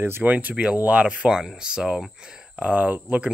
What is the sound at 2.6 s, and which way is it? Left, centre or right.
Speech, right.